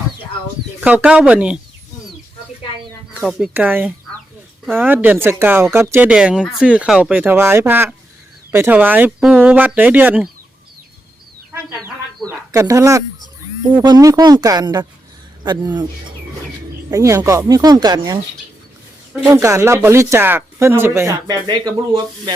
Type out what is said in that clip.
เขาเก้าบ่นี่ เขาปีไก่ พระเดือนสกาวกับเจ๊แดงซื้อเข้าไปถวายพระ ไปถวายปู่วัดได้เดือน ทางกันทะลักกุล่ะ กันทะลักปู่เพิ่นมีโครงการนะอันไอ้หยังเกาะมีโครงการหยังโครงการรับบริจาคเพิ่นสิไป แบบใดก็บ่รู้ว่าแบบ